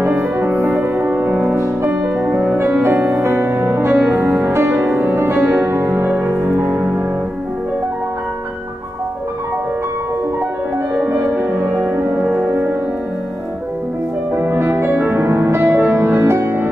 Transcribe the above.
(no speech)